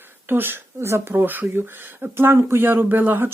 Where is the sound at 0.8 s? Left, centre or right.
Right.